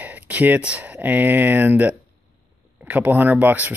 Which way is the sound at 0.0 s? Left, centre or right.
Right.